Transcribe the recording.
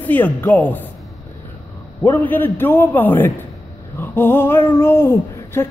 See a ghost. What are we gonna do about it? Oh, I don't know. Check.